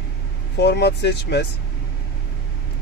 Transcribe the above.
Format seçmez.